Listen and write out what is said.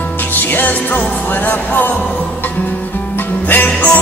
Y si esto fuera poco, tengo.